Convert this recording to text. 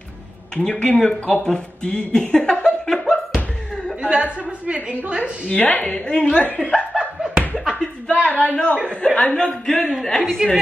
Can you give me a cup of tea? Is that supposed to be in English? Yeah, English. It's bad, I know. I'm not good in accent. Can you give me